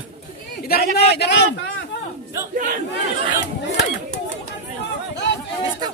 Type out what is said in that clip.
Idarom na, idarom!